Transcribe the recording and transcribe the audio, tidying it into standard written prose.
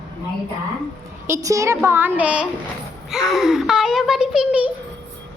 ఈ చీర బాగుందే. ఆయా పడిపోయింది.